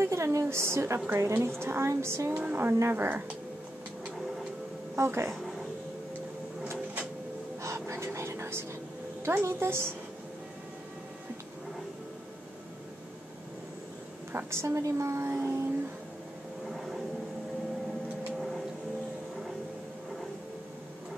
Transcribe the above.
I get a new suit upgrade anytime soon or never? Okay. Oh, printer made a noise again. Do I need this? Proximity mine.